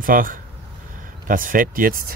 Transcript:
Einfach das Fett jetzt.